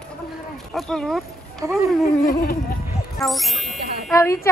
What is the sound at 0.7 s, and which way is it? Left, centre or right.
Speech, centre.